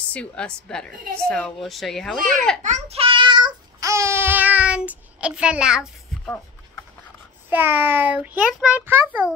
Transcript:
Suit us better. So we'll show you how we did it. Bunkhouse, and it's a love school. So here's my puzzle.